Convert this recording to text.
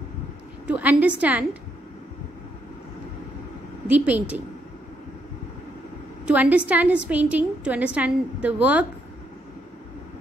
To understand the painting. To understand his painting, to understand the work.